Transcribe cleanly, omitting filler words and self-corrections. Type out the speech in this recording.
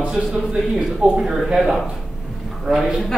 Systems thinking is to open your head up, right?